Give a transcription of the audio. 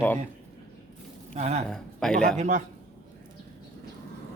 ผม นะ ไปแล้ว เห็นปะ